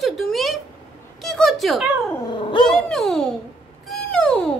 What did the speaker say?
তুমি কি করছো? কেন কেন?